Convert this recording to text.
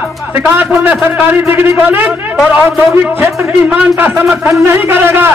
शिकारपुर में सरकारी degree college और औद्योगिक क्षेत्र की मांग का समर्थन नहीं करेगा।